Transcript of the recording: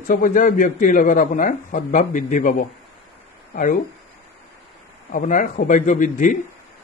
উচ্চ পৰ্যায়ৰ ব্যক্তিৰ লগত আপোনাৰ সদ্ভাৱ বৃদ্ধি পাব আৰু আপোনাৰ সৌভাগ্য বৃদ্ধিৰ।